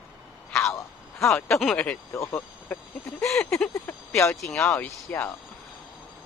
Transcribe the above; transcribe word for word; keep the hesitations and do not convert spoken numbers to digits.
好，好动耳朵，表情好好笑。